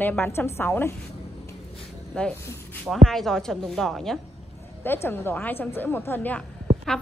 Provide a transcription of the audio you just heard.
Em bán 160 này. Đấy, có hai giò trầm tùng đỏ nhá. Tết trầm tùng đỏ 250 một thân đấy ạ.